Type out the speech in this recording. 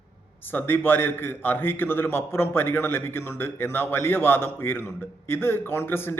സന്ദീപ് വാര്യർക്ക് അർഹിക്കുന്നതിലും അപ്പുറം പരിഗണന ലഭിക്കുന്നുണ്ട് എന്ന വലിയ വാദം ഉയരുന്നുണ്ട്. ഇത് കോൺഗ്രസിന്റെ